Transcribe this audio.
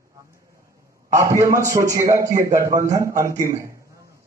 आप ये मत सोचिएगा कि ये गठबंधन अंतिम है।